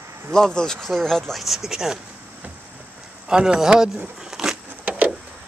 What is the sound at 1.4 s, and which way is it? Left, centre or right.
Speech, centre.